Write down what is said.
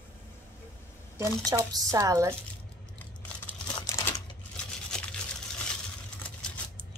Then chop salad.